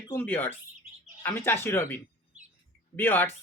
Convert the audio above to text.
আলাইকুম ভিউয়ার্স, আমি চাষি রবিন। ভিউয়ার্স,